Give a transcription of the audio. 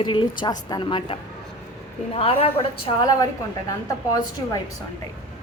Release చేస్తాను అనమాట. దీని ఆరా కూడా చాలా వరకు ఉంటుంది, అంత పాజిటివ్ వైబ్స్ ఉంటాయి.